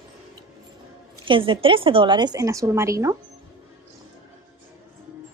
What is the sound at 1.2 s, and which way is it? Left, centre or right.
A child's voice, centre.